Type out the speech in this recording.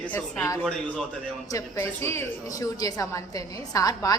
So మీకు కూడా use అవుతుంది ఏమో చెప్పేసి షూట్ చేసాం అంతేనే. సార్ బాగా.